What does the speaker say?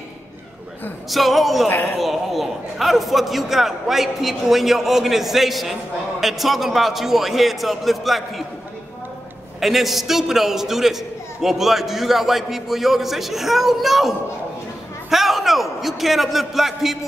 So hold on, hold on, hold on. How the fuck you got white people in your organization and talking about you are here to uplift black people? And then stupidos do this. Well, black, do you got white people in your organization? Hell no. Hell no. You can't uplift black people.